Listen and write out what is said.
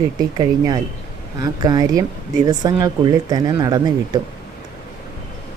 കിട്ടിക്കഴിഞ്ഞാൽ ആ കാര്യം ദിവസങ്ങൾക്കുള്ളിൽ തന്നെ നടന്നു കിട്ടും.